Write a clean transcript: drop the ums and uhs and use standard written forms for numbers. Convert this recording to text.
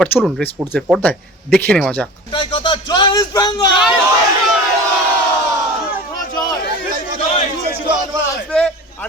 চলুন রেস্পোর্টসের পর্দায় দেখে নেওয়া যাক। একটাই কথা, জয় ইস্ট বেঙ্গল। আসবে।